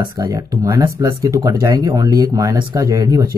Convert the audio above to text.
का जेड, तो minus plus के तो कट जाएंगे, ओनली एक माइनस का जेड ही बचेगा।